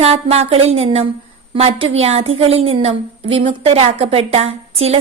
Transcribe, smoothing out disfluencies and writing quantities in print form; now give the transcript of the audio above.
ആത്മാക്കളിൽ നിന്നും മറ്റു വ്യാധികളിൽ നിന്നും വിമുക്തരാക്കപ്പെട്ട ചില